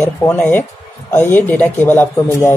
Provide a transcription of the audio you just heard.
Earphone है एक, और ये डेटा केबल आपको मिल जाएगा।